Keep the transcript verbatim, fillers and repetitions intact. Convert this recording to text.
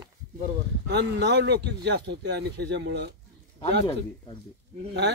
बरोबर. आणि नाव लौकिक जास्त होते आणि ह्याच्यामुळं जास्त अगदी अगदी अगदी. काय.